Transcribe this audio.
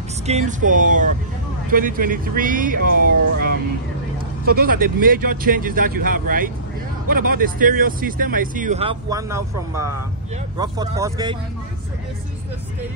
Schemes for 2023 or so those are the major changes that you have, right? Yeah. What about the stereo system? I see you have one now from Rockford Fosgate. So this is the